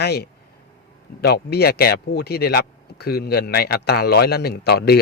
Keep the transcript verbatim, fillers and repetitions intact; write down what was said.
ให้ ดอกเบี้ยแก่ผู้ที่ได้รับคืนเงินในอัตราร้อยละหนึ่งต่อเดือน